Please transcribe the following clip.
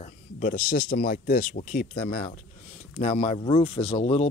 But a system like this will keep them out. Now my roof is a little